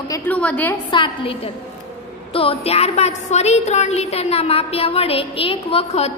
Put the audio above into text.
કેટલું વધે? 7 લીટર. તો ત્યારબાદ ફરી 3 લીટરના માપિયા વડે એક વખત.